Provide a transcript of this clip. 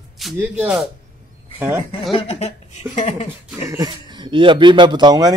ये क्या है? ये अभी मैं बताऊंगा।